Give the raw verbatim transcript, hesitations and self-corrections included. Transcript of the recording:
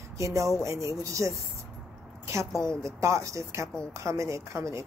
You know, and it was just kept on, the thoughts just kept on coming and coming and